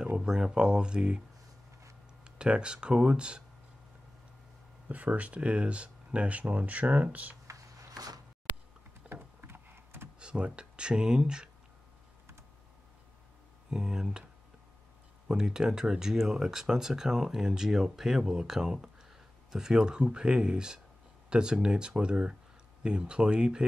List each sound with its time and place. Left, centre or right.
0.2 s speech: centre
2.2 s speech: centre
4.8 s speech: right
9.1 s a sound: right
10.1 s speech: right
13.7 s speech: centre
15.2 s speech: centre